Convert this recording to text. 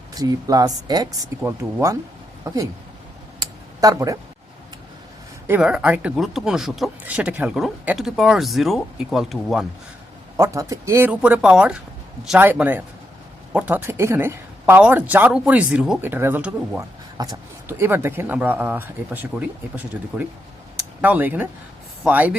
Three plus x equal to one, okay? তারপরে এবার আরেকটা গুরুত্বপূর্ণ সূত্র, সেটা খেয়াল করুন, a to the power zero equal to one। অর্থাৎ এর উপরে পাওয়ার যায়, মানে অর্থাৎ এখানে পাওয়ার যার উপরেই জিরো হোক, এটা রেজাল্ট হবে ওয়ান। আচ্ছা, তো এবার দেখেন, আমরা এই পাশে করি, এই পাশে যদি করি, তাহলে এখানে ফাইভ।